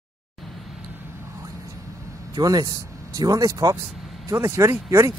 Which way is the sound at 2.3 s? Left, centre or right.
Right.